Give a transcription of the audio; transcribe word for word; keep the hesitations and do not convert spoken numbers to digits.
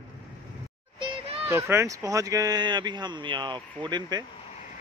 तो फ्रेंड्स पहुंच गए हैं अभी हम यहाँ फूड इन पे।